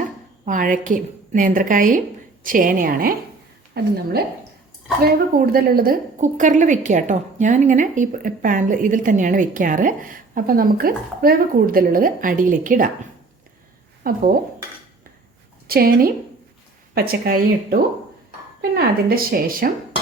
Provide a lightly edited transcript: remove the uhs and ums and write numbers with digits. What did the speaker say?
വാഴയ്ക്കയും നേന്ത്രക്കായയും ചേനയാണേ. അത് നമ്മൾ വേവ് കൂടുതലുള്ളത് കുക്കറിൽ വെക്കുക കേട്ടോ. ഞാനിങ്ങനെ ഈ പാനിൽ ഇതിൽ തന്നെയാണ് വെക്കാറ്. അപ്പോൾ നമുക്ക് വേവ് കൂടുതലുള്ളത് അടിയിലേക്ക് ഇടാം. അപ്പോൾ ചേനയും പച്ചക്കായും ഇട്ടു. പിന്നെ അതിന്റെ ശേഷം